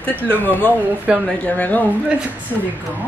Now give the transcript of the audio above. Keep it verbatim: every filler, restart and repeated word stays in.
Peut-être le moment où on ferme la caméra en fait. C'est élégant.